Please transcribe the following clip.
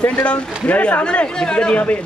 Centre down. सामने। दीपिका जी यहाँ पे।